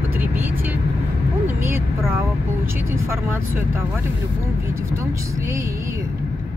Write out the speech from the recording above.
Потребитель, он имеет право получить информацию о товаре в любом виде, в том числе и